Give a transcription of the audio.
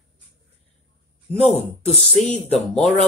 Known to save the moral